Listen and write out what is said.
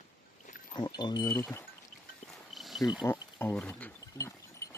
O, o, ro. O, o, ro.